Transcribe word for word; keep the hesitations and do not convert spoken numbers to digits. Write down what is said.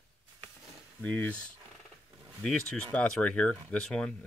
These, these two spots right here, this one.